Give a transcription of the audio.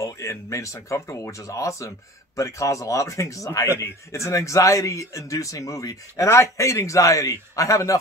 And made us uncomfortable, which is awesome. But it caused a lot of anxiety. It's an anxiety-inducing movie, and I hate anxiety. I have enough.